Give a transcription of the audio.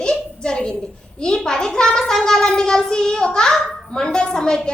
జరిగింది. ఈ 10 గ్రామ సంఘాలన్నీ కలిసి ఒక మండల సమైక్య.